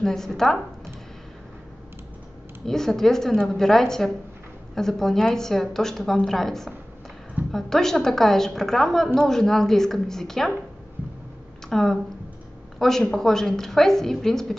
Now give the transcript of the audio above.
Цвета. И, соответственно, выбирайте, заполняйте то, что вам нравится. Точно такая же программа, но уже на английском языке. Очень похожий интерфейс и, в принципе,